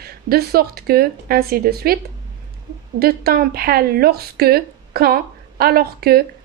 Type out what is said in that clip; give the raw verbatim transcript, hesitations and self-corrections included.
De sorte que, ainsi de suite. De temps بحال lorsque, quand, alors que.